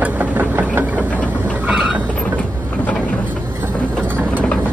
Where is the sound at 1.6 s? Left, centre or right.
Centre.